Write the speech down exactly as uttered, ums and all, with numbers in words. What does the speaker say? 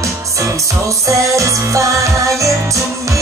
Seems so satisfying to me.